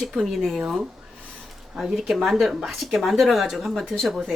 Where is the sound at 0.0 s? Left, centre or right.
Centre.